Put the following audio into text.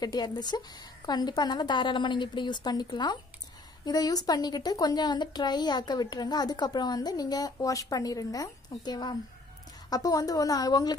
கட்டியாக இருந்துச்சு. கண்டிப்பாக அதனால் தாராளமாக நீங்கள் இப்படி யூஸ் பண்ணிக்கலாம். இதை யூஸ் பண்ணிக்கிட்டு கொஞ்சம் வந்து ட்ரை ஆக்க விட்டுருங்க. அதுக்கப்புறம் வந்து நீங்கள் வாஷ் பண்ணிடுங்க. ஓகேவா? அப்போ வந்து உங்களுக்கு.